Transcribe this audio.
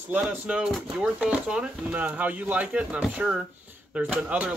Let us know your thoughts on it and how you like it. And I'm sure there's been other